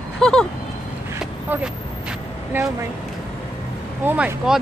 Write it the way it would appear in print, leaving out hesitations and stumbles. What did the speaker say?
Okay, never mind. Oh my god.